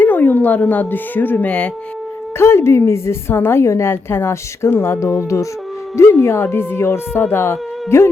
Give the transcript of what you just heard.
Oyunlarına düşürme. Kalbimizi sana yönelten aşkınla doldur. Dünya bizi yorsa da.